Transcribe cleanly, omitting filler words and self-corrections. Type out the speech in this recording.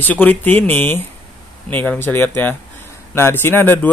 Security ini, nih kalian bisa lihat ya. Nah, di sini ada dua.